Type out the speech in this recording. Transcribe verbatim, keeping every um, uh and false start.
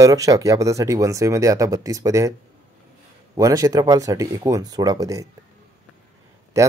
संरक्षक या पदासाठी वनसेवेमध्ये आता बत्तीस पदे आहेत. वनक्षेत्रपालसाठी एकूण सोळा पदे आहेत. त्या.